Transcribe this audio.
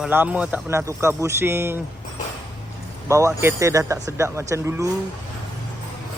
Lama tak pernah tukar bushing. Bawa kereta dah tak sedap macam dulu.